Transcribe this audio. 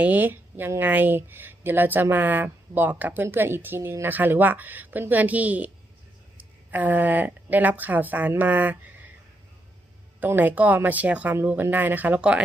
ยังไง เดี๋ยวเราจะมาบอกกับเพื่อนๆอีกทีนึงนะคะ หรือว่าเพื่อนๆที่ ได้รับข่าวสารมา ตรงไหนก็มาแชร์ความรู้กันได้นะคะ แล้วก็